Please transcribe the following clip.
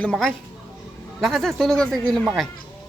Lumakay. Lakad na, tulog na tayo lumaki.